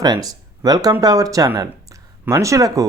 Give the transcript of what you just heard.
Friends, welcome to our channel. మనుషులకు